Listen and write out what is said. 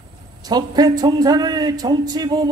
적폐청산을 정치보복.